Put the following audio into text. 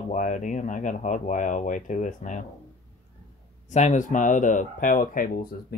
Wired in. I got a hardwire all the way to this now. Same as my other power cables has been.